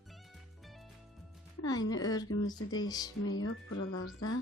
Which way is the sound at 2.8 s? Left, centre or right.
Centre.